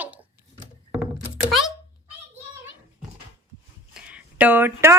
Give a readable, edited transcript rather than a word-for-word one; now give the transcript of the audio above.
ટો.